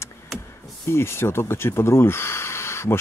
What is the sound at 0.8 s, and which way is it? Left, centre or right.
Speech, left.